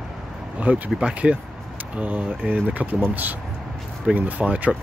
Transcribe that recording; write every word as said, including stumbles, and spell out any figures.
I hope to be back here uh, in a couple of months, bringing the fire truck.